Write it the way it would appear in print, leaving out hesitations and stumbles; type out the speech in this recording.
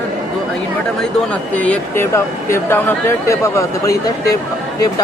इन्व्हर्टरमध्ये दोन असते, एक स्टेप डाऊन असते, स्टेप अप असते, पण इथं स्टेप स्टेप.